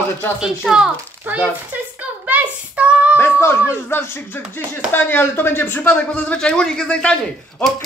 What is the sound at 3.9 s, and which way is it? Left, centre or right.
Speech, left.